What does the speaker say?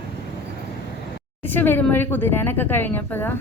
തിരിച്ച് വരുമ്പോൾ കുതിരാനൊക്കെ കഴിഞ്ഞപ്പോൾ.